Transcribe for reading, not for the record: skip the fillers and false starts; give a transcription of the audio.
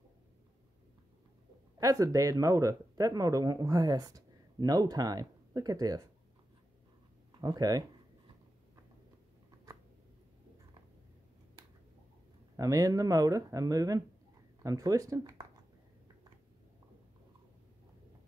That's a dead motor. That motor won't last no time. Look at this. Okay. I'm in the motor. I'm moving. I'm twisting.